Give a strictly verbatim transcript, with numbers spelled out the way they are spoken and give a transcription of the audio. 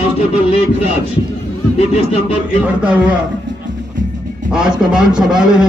Constable Lekhraj, B T S number बढ़ता हुआ आज कमान संभाले हैं।